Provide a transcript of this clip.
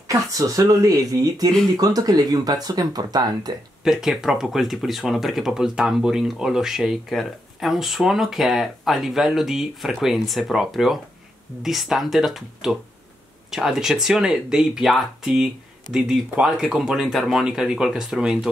Cazzo, se lo levi ti rendi conto che levi un pezzo che è importante. Perché è proprio quel tipo di suono, perché è proprio il tambourine o lo shaker. È un suono che è a livello di frequenze proprio distante da tutto. Cioè, ad eccezione dei piatti, di qualche componente armonica di qualche strumento.